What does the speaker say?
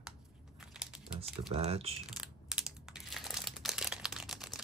That's the badge.